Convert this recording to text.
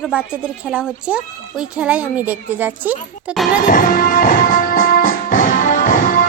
বাচ্চাদের খেলা হচ্ছে, ওই খেলাই আমি দেখতে যাচ্ছি। তো তোমরা দেখতে।